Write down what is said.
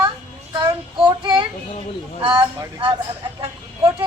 কারণ কোর্টের।